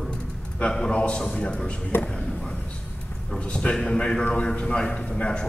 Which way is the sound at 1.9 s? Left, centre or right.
Left.